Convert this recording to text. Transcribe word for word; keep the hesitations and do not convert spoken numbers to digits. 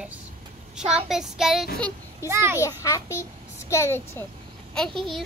Choppa Skeleton used to be a happy skeleton, and he used.